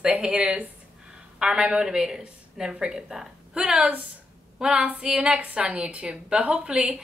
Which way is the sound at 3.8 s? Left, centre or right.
Right.